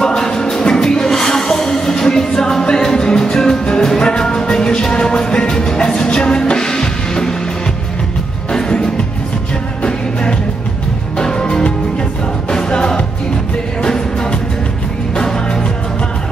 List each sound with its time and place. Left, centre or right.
0.0 s music: centre
8.5 s music: centre
11.1 s music: centre